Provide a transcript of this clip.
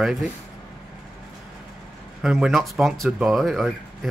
Gravy, whom we're not sponsored by. I